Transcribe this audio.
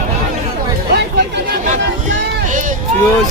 Firoz.